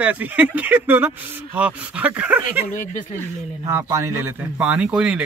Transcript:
ऐसी है कि दोनों हाँ हाँ कर। एक बोलो, एक बिसलेरी ले लेना। हाँ पानी ले लेते हैं, पानी कोई नहीं।